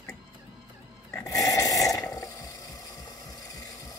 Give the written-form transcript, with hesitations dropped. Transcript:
(no speech)